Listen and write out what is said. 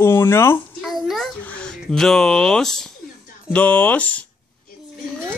1, 2, 2.